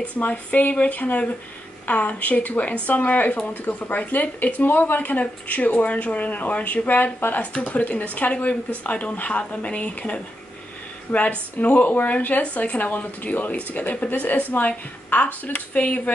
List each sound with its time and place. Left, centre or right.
0.0 s speech: left